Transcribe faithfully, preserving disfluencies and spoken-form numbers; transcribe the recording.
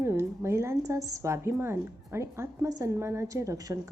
मिळून महिलांचा स्वाभिमान आणि आत्मसन्मानाचे रक्षण.